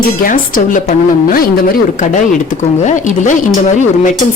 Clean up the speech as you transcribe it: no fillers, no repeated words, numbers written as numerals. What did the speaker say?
நீங்க கேஸ் ஸ்டவ்ல பண்ணணும்னா இந்த மாதிரி ஒரு கடாய் எடுத்துக்கோங்க. இதுல இந்த மாதிரி ஒரு மெட்டல்